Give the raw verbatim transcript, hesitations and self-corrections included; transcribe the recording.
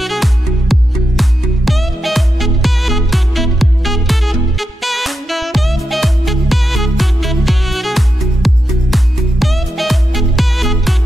(no speech)